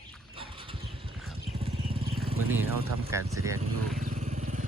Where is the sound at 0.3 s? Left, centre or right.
Centre.